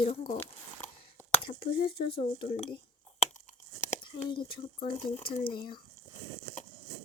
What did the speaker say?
이런 거 다 부셔져서 오던데 다행히 저건 괜찮네요.